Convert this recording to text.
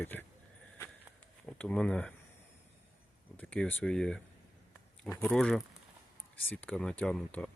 От у мене такий ось є огорожа, сітка натягнута.